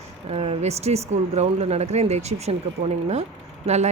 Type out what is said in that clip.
Vestry school கிரவுண்டில் நடக்கிற இந்த எக்ஸிபிஷனுக்கு போனீங்கன்னா நல்லா.